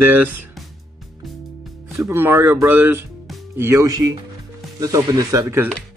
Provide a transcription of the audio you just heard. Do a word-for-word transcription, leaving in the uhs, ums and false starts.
This Super Mario Brothers Yoshi. Let's open this up because